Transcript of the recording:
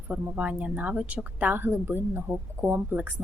Формування навичок та глибинного комплексного.